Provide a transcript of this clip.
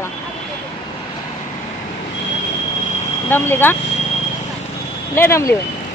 दमली का? लय दमली होय.